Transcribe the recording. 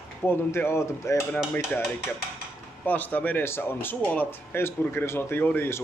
Puoli tuntia odotettu, mutta eipä näe mitään. Eli pasta vedessä on suolat, Hesburgerin suolat ja.